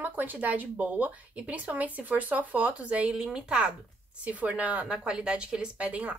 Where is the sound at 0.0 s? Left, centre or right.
Right.